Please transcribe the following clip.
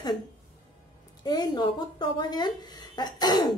এই নগদ প্রবাহের।